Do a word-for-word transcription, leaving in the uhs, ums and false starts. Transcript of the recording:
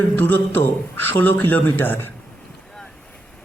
দূরত্ব ষোলো কিলোমিটার।